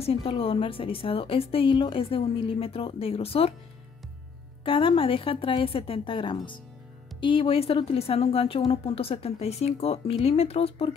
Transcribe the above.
Algodón mercerizado. Este hilo es de 1 milímetro de grosor. Cada madeja trae 70 gramos. Y voy a estar utilizando un gancho 1.75 milímetros porque